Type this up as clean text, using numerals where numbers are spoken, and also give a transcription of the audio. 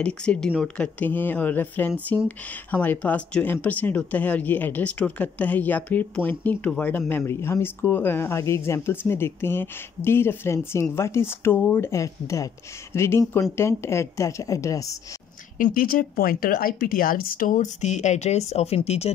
से डिनोट करते हैं और रेफरेंसिंग हमारे पास जो एम्परसेंड होता है और ये एड्रेस स्टोर करता है या फिर pointing toward a memory. हम इसको आगे एग्जांपल्स में देखते हैं। Dereferencing, what is stored at that, reading content at that address. Integer pointer IPTR stores the address of integer.